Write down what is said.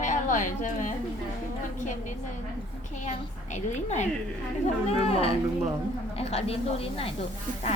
ไม่อร่อยใช่ไหม มันเค็มนิดนึงโอเคยังไหนดูนิดหน่อย ดูมองดูมอง ไหนขอลิ้นดูลิ้นหน่อยดูตา